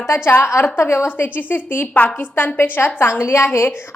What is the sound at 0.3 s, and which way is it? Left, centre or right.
A woman's voice, left.